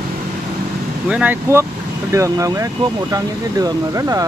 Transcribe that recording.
Nguyễn Ái Quốc, đường Nguyễn Ái Quốc một trong những cái đường rất là